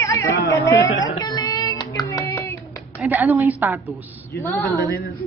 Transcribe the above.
Ay, ang galing! Ang galing! Ang galing! Hindi, ano nga yung status? Yun, maganda na yun.